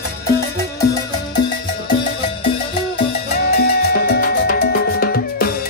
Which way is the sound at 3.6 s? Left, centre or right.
Left.